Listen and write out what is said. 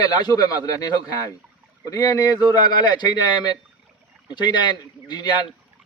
လာရှိုးဘက်မှာဆိုလည်းနှင်ထုတ်ခံရပြီ။ဟို DNA ဆိုတာကလည်းအချိန်တိုင်းပဲအချိန်တိုင်းဒီနေရာ။